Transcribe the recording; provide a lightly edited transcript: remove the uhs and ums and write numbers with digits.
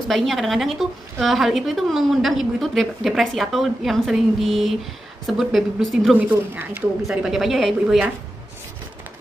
Bayinya. Kadang-kadang itu hal itu mengundang ibu itu depresi atau yang sering disebut baby blues syndrome itu. Nah, itu bisa dibaca-baca ya ibu-ibu ya.